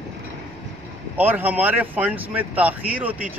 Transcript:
और हमारे फंड्स में ताख़ीर होती।